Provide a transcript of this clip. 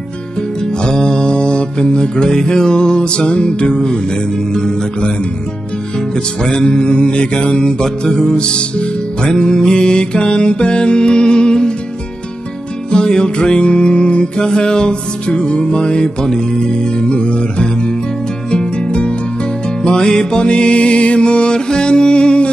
Up in the grey hills and doon in the glen, it's when ye can but the hoose, when ye can ben, I'll drink a health to my bonny moorhen. My bonny moorhen.